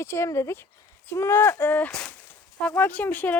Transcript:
Geçelim dedik. Şimdi bunu takmak için bir şeyler.